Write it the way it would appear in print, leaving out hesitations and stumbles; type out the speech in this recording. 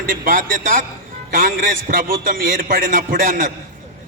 బాధ్యత కాంగ్రెస్ ప్రభుత్వం ఏర్పడినప్పుడే అన్నారు.